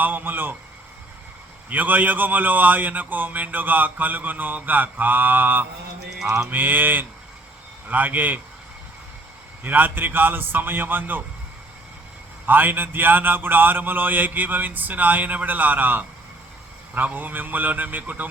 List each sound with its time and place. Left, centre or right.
0.0 s speech: right
1.7 s speech: right
9.6 s speech: right
12.5 s speech: right